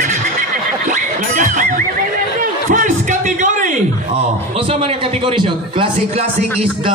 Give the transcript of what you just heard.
Larga. First category. Oh. Unsa man ang category siya? Klase-klaseng isda.